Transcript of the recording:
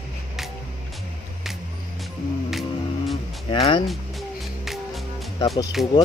Yan. Tapos hugot.